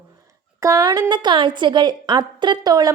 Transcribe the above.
കാണുന്ന കാഴ്ചകൾ അത്രത്തോളം.